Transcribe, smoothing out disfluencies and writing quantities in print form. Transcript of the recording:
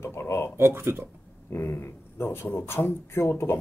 たから。あ、食ってた。うん。だからその環境とか。